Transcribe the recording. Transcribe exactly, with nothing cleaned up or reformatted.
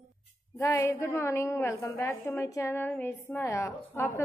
Guys, good morning, welcome back to my channel Miss Maya. आप।